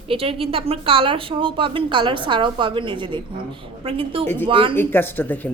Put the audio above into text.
এটার কিন্তু আপনার কালার সহ পাবেন, কালার ছাড়াও পাবেন। এই যে দেখুন, আপনার কিন্তু এই যে এই কাজটা দেখেন।